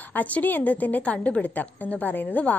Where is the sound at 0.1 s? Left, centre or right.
Left.